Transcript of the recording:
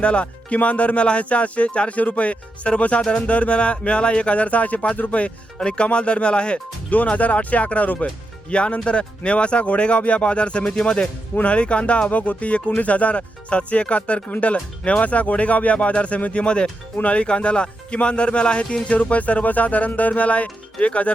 कांद्याला किमान दर मिळाला आहे 400 रुपये, सर्वसाधारण दर मिळाला 1605 रुपये आणि कमाल दर मिळाला आहे 2811 रुपये. यानंतर नेवासा घोडेगाव या बाजार समितीमध्ये उन्हाळी कांदा आवक होती 19,771 क्विंटल. नेवासा घोडेगाव या बाजार समितीमध्ये उन्हाळी कांद्याला किमान दर मिळाला आहे 300 रुपये, सर्वसाधारण दर मिळाला आहे 1000.